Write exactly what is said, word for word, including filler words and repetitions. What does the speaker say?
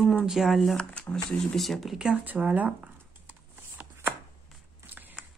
Mondial. Je vais baisser un peu les cartes, voilà.